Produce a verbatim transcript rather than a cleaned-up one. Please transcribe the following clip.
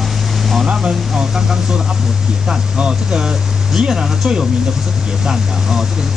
哦，那么哦，刚刚说的阿婆铁蛋哦，这个日月潭呢最有名的不是铁蛋的哦，这个是。